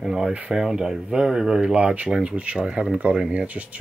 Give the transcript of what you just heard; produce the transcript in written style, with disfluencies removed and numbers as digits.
And I found a very, very large lens, which I haven't got in here, just